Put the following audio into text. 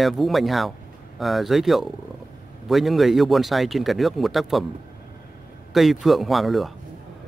Vũ Mạnh Hào giới thiệu với những người yêu bonsai trên cả nước một tác phẩm Cây Phượng Hoàng Lửa.